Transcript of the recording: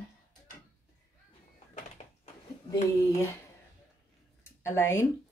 The Elaine.